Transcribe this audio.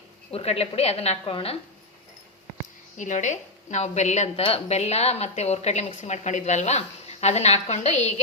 ಹುರ್ಕಡ್ಲೆ ಪುಡಿ, ಅದನ್ನು ಹಾಕ್ಕೊಳ್ಳೋಣ. ಇಲ್ಲಿ ನೋಡಿ, ನಾವು ಬೆಲ್ಲ ಮತ್ತು ಹುರ್ಕಡ್ಲೆ ಮಿಕ್ಸಿ ಮಾಡ್ಕೊಂಡಿದ್ವಲ್ವ, ಅದನ್ನು ಹಾಕ್ಕೊಂಡು ಹೀಗೆ.